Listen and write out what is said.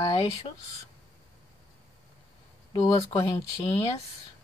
Baixos, duas correntinhas.